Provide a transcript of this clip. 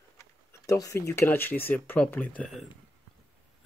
I don't think you can actually see it properly there.